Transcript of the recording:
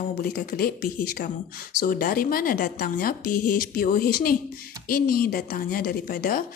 Kamu boleh calculate pH kamu. So, dari mana datangnya pH, pOH ni? Ini datangnya daripada